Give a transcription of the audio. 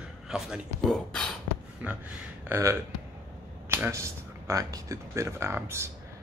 Half 90. Whoa, no. Chest, back, did a bit of abs.